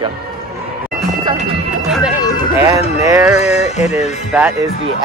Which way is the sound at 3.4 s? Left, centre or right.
Left.